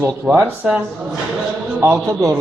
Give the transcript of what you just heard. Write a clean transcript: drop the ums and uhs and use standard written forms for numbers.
Volt varsa alta doğru.